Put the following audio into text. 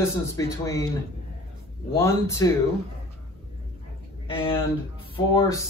Distance between 1, 2 and 4,